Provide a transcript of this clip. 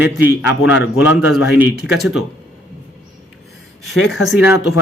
নেত্রী, আপনার গোলন্দাজ বাহিনী ঠিক আছে তো? শেখ হাসিনা।